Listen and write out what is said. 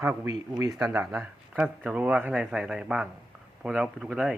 ภาค V V Standard นะ ถ้าจะรู้ว่าข้างในใส่อะไรบ้างพอแล้วไปดูกันเลย